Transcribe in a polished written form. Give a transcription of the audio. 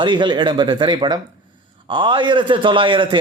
வரிகள் இடம்பெற்ற திரைப்படம் 1900.